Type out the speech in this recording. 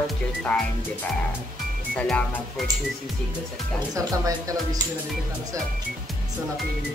Your time, di ba? Salamat for choosing Secrets at Sir, tambayad ka na bisyo na dito ka na, sir. So, napili.